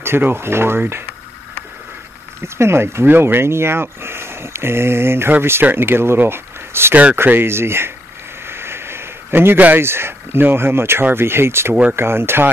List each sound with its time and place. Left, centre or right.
0.0 s speech: right
2.4 s speech: right
3.1 s speech: right
8.5 s a sound: right
9.8 s speech: right